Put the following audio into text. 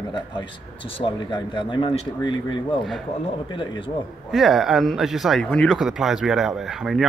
At that pace to slow the game down. They managed it really, really well, and they've got a lot of ability as well. Yeah, and as you say, when you look at the players we had out there, I mean,